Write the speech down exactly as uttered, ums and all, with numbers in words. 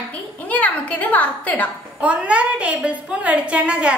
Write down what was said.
ഇനി നമുക്കിത് വറുത്തിടാം. ഒന്നര ടേബിൾ സ്പൂൺ വെളിച്ചെണ്ണ ചേർക്കാം.